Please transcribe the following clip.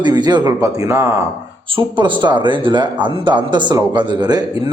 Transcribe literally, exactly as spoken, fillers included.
விஜய் அவர்கள் பார்த்தீங்கன்னா super star ரேஞ்சில் அந்த அந்தஸ்தில் உட்காந்துருக்காரு.